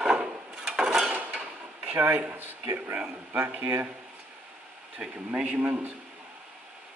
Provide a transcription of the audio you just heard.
Okay, let's get round the back here, take a measurement.